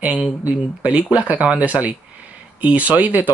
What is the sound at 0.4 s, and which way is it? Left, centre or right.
Speech, right.